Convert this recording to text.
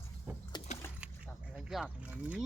ตักอะไรยากอย่างนี้